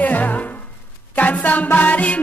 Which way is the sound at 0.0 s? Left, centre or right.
Left.